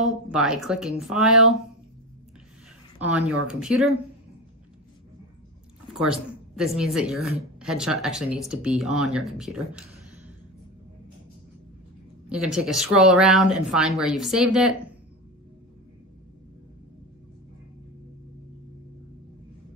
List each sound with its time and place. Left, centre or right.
0.0 s speech: centre
3.0 s speech: centre
6.5 s speech: centre
12.3 s speech: centre